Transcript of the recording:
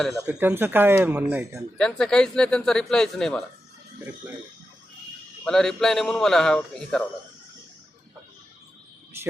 तर त्यांचं काय म्हणणं आहे त्यांचं? त्यांचं काहीच नाही, त्यांचा रिप्लायच नाही मला. रिप्लाय. मला रिप्लाय नाही म्हणून मला हा हे करावं लागलं.